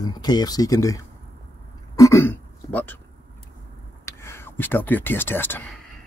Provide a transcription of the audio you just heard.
KFC can do. But we still do a taste test.